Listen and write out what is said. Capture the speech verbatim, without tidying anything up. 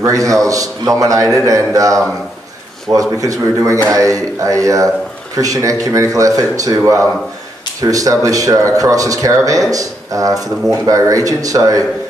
The reason I was nominated and um, was because we were doing a, a uh, Christian ecumenical effort to um, to establish uh, crisis caravans uh, for the Moreton Bay region. So.